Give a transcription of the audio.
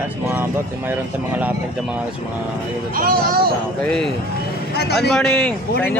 Sa mga about, mayroon tayong mga latag dyan, mga guys, mga iba't ibang latag. Okay. Good morning sa inyo.